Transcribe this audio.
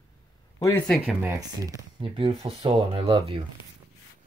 What are you thinking, Maxie? You're beautiful soul, and I love you.